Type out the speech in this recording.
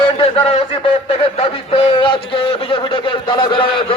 থানার ওসি পদত্যাগের দাবিতে আজকে বিজেপি থেকে থানা ঘেরাও।